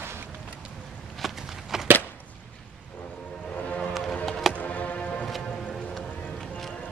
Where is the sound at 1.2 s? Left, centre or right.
Centre.